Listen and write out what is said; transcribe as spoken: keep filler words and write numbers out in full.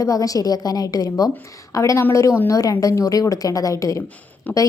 ഭാഗം ശരിയാക്കാനായിട്ട് വരുമ്പോൾ അവിടെ നമ്മളൊരു ഒന്നോ രണ്ടോ ഞൊറി കൊടുക്കേണ്ടതായിട്ട് വരും. അപ്പോൾ.